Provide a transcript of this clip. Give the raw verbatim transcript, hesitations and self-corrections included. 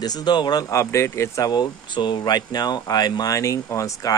This is the overall update it's about. So right now I'm mining on Sky.